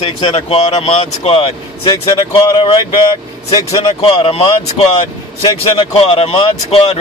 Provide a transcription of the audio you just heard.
6 1/4 Mod Squad. 6 1/4 right back. 6 1/4 Mod Squad. 6 1/4 Mod Squad.